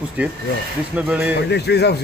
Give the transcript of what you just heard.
Pustit. Jo. Když jsme byli. Tak jdeš zavřít.